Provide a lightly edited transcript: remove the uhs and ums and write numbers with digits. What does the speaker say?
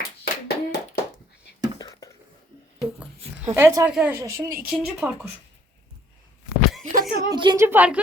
Şimdi Evet arkadaşlar, şimdi ikinci parkur. İkinci parkur.